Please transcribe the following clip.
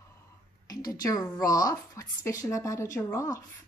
And a giraffe. What's special about a giraffe?